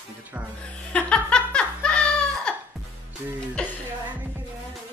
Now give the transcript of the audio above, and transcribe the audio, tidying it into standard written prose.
You can try it. Jeez.